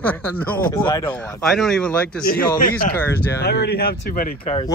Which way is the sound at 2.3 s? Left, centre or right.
Left.